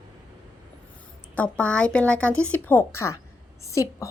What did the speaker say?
ต่อไปเป็นรายการที่ 16 ค่ะ